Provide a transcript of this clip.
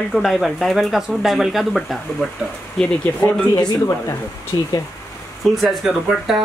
To डाइबल, डाइबल का suit, डाइबल का दुपट्टा। दुपट्टा। ये देखिए फैंसी हैवी दुपट्टा। ठीक है, फुल साइज का दुपट्टा।